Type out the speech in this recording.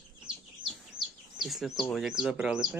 Після того, як забрали.